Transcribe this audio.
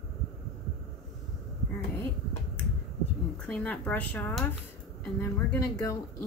All right, so we're gonna clean that brush off, and then we're gonna go